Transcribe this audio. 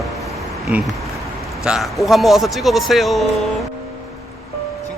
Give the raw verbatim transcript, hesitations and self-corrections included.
음. 자, 꼭 한번 와서 찍어보세요.